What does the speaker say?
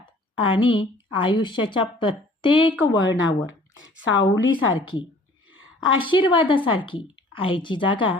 आणि आयुष्याच्या प्रत्येक वळणावर सावलीसारखी, आशीर्वादासारखी आईची जागा.